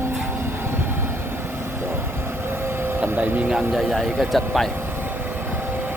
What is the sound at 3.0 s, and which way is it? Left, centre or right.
Speech, right.